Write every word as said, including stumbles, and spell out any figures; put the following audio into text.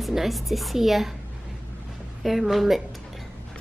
It's nice to see ya for a moment.